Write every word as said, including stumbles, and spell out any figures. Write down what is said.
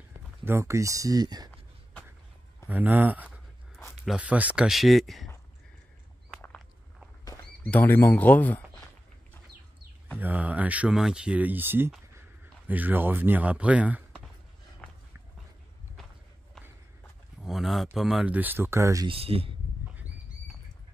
Donc ici, on a la face cachée dans les mangroves. Il y a un chemin qui est ici, mais je vais revenir après, hein. On a pas mal de stockage ici.